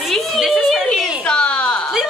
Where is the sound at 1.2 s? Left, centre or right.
Centre.